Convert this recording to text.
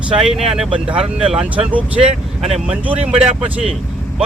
શાહીને અને બંધારણને લાંછનરૂપ છે અને મંજૂરી મળ્યા પછી.